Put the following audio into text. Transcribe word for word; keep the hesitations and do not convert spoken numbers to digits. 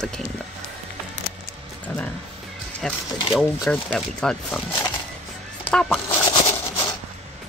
The kingdom. Gonna have the yogurt that we got from Starbucks.